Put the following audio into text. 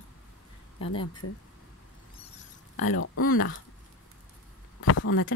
Regardez un peu. Alors, on a